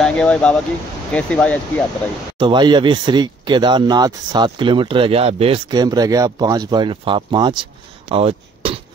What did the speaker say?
आएंगे भाई बाबा की कैसी भाई आज की यात्रा है। तो भाई अभी श्री केदारनाथ 7 किलोमीटर रह गया, बेस कैंप रह गया 5.5 और।